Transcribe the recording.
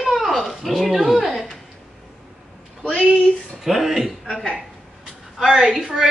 Off. What you doing? Please. Okay. Okay. All right, you for real?